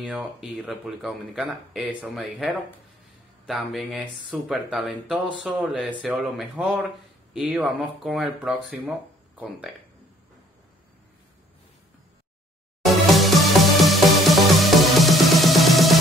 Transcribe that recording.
Unidos y República Dominicana, eso me dijeron. También es súper talentoso, le deseo lo mejor y vamos con el próximo conteo.